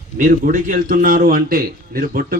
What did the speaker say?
మీరు గుడికి వెళ్తున్నారు అంటే మీరు బొట్టు.